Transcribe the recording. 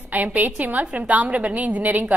I am Pechiammal from Thamirabarani Engineering College.